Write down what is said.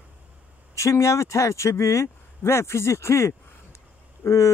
Kimyəvi tərkibi və fiziki.